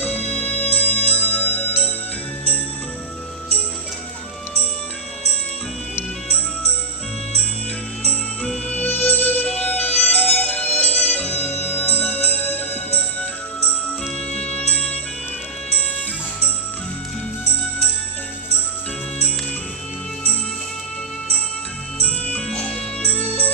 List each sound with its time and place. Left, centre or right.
0.0 s music: left
0.6 s music: left
8.6 s music: left
10.5 s music: left
22.6 s music: left
23.0 s music: left